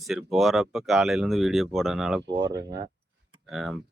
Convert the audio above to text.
சரி, போகிறப்ப காலையிலேருந்து வீடியோ போடுறதுனால போடுறேங்க.